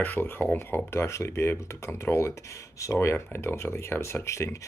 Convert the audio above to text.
Actually HomeHub to actually be able to control it. So yeah, I don't really have such thing.